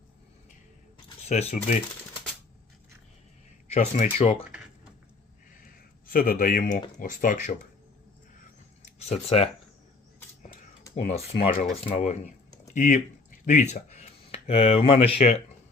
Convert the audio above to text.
Все сюди. Часничок. Все додаємо ось так, щоб все це у нас смажилось на вогні. І дивіться, в мене ще.